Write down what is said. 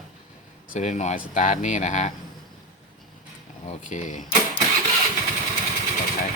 Solenoid start นี่นะฮะ โอเค เราใช้